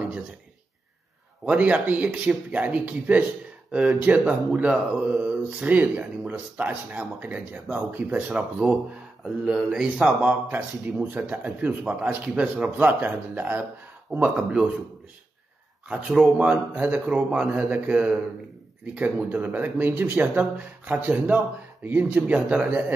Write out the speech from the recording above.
الجزائري، وغادي يعطي يكشف يعني كيفاش جابه مولا صغير، يعني مولا 16 عام وقيلا جابه، وكيفاش رفضوه العصابة تاع سيدي موسى تاع 2017، كيفاش رفضاته هذا اللاعب وما قبلوهش وكلش. خاطر رومان هذاك اللي كان مدرب هذاك ما ينجمش يهدر، خاطر هنا ينجم يهدر على.